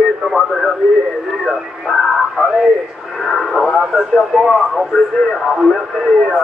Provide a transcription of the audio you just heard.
Ce mois de janvier, lui. Allez, attention à toi, au plaisir, merci.